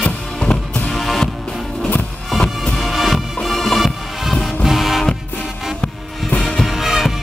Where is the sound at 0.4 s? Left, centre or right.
Centre.